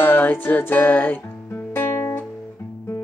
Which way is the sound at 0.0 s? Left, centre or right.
Left.